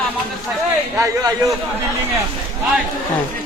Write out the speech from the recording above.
হ্যাঁ।